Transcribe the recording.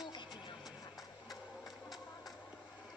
Getting out of practice.